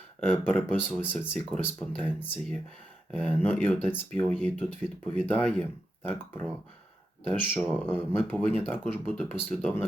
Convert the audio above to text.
Переписувалися в цій кореспонденції. Ну і отець Піо їй тут відповідає, так, про те, що ми повинні також бути послідовниками.